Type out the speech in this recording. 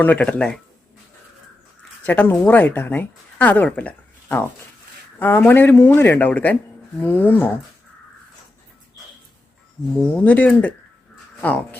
98 അല്ലേ ചേട്ടാ? 100 ആയിട്ടാണേ. ആ, അത് കുഴപ്പമില്ല. ആ, ഓക്കെ. ആ മോനെ, ഒരു 3 രൂപ ഉണ്ടാവും കൊടുക്കാൻ. മൂന്നോ? 3 രൂപയുണ്ട്. ആ, ഓക്കെ.